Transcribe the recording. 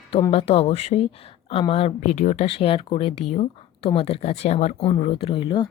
তোমরা তো অবশ্যই আমার ভিডিওটা শেয়ার করে দিও, তোমাদের কাছে আমার অনুরোধ রইল।